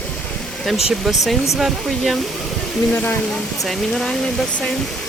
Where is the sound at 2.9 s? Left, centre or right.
Left.